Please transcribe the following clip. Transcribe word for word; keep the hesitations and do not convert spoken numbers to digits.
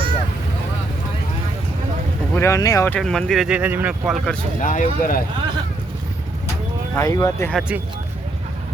ઊભું રહેવાનું નહીં, હવે ઠેઠ મંદિરે જઈને જ એમને કોલ કરશું. ના, એવું કરાય. હા, એ વાત એ સાચી.